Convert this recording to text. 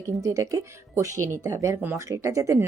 কিন্তু এটাকে কষিয়ে নিতে হবে। আর মশলাটা যাতে না